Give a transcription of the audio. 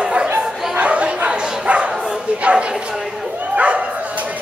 Well, because I thought I'd help.